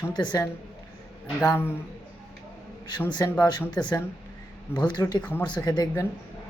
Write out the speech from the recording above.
শুনতেছেন, গান শুনছেন বা শুনতেছেন, ভুল ত্রুটি ক্ষমার চোখে দেখবেন।